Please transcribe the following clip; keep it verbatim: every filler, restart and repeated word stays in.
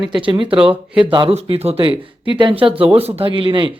आणि त्याचे मित्र हे दारूच पित होते. ती त्यांच्या जवळ सुद्धा गेली नाही.